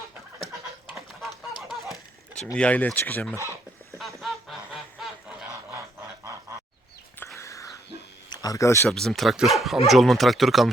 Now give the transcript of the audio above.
Şimdi yaylaya çıkacağım ben. Arkadaşlar bizim traktör, amcaoğlunun traktörü kalmış.